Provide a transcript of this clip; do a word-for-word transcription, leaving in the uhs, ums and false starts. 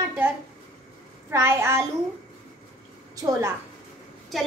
मटर, फ्राई आलू, छोला।